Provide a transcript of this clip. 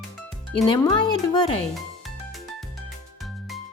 І немає дверей.